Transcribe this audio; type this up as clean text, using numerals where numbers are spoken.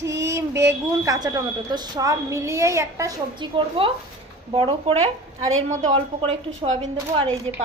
শিম, বেগুন, কাঁচা টমেটো, তো সব মিলিয়েই একটা সবজি করব বড় করে। আর এর মধ্যে অল্প করে একটু সয়াবিন দেবো। আর এই যে।